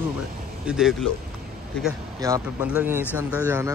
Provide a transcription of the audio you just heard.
ये देख लो, ठीक है। यहाँ पे मतलब यहीं से अंदर जाना।